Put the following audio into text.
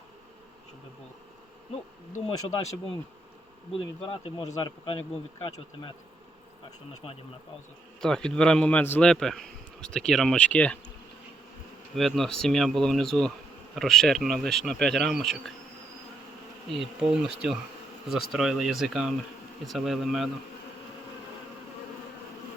Щоб було. Ну, думаю, що далі будемо відбирати, може, зараз поки не будемо відкачувати мед. Так що нажимаємо на паузу. Так, відбираємо мед з липи. Ось такі рамочки. Видно, сім'я була внизу розширена лише на 5 рамочок. І повністю застроїли язиками і залили медом.